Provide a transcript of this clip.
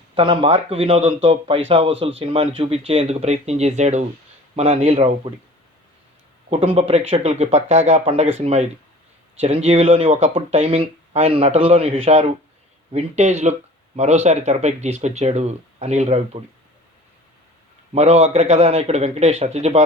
తన మార్క్ వినోదంతో పైసా వసూలు సినిమాని చూపించేందుకు ప్రయత్నం చేశాడు మన అనిల్ రావిపూడి. కుటుంబ ప్రేక్షకులకి పక్కాగా పండగ సినిమా ఇది. చిరంజీవిలోని ఒకప్పుడు టైమింగ్, ఆయన నటనలోని హుషారు, వింటేజ్ లుక్ మరోసారి తెరపైకి తీసుకొచ్చాడు అనిల్ రావిపూడి. మరో అగ్ర కథానాయకుడు వెంకటేష్ అతిథి.